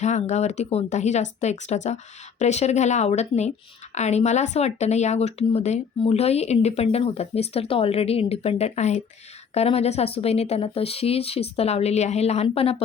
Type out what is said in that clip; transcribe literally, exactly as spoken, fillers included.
अंगावरती कोणताही जास्त एक्स्ट्राचा प्रेशर घ्यायला आवडत नाही. आणि मला असं वाटतं ना, या गोष्टींमध्ये मुलंही इंडिपेंडंट होतात. मिस्टर तर ऑलरेडी इंडिपेंडंट आहेत, कारण माझ्या सासूबाईने त्यांना तशीच शिस्त लावलेली आहे लहानपणापासून.